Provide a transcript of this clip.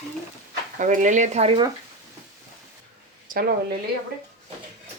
હવે લઈ લઈએ થાળીમાં. ચાલો, હવે લઈ લઈએ આપણે.